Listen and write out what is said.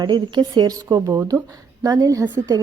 ಇದಕ್ಕೆ ಸೇರಿಸ್ಕೋಬೋದು. ನಾನಿಲ್ಲಿ ಹಸಿ ತೆಂಗಿನ.